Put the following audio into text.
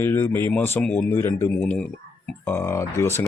May മാസം 1, 2, 3 ദിവസങ്ങൾ.